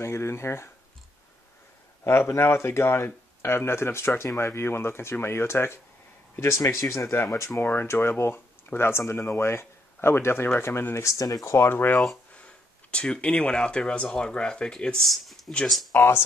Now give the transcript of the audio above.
I get it in here. But now with it gone, I have nothing obstructing my view when looking through my EOTech. It just makes using it that much more enjoyable without something in the way. I would definitely recommend an extended quad rail to anyone out there who has a holographic. It's just awesome.